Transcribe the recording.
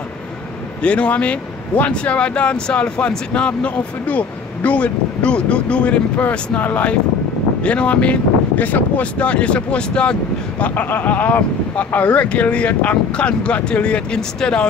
You know what I mean? Once you're a dancehall fans, it don't have nothing to do with him personal life. You know what I mean? You're supposed to regulate and congratulate instead of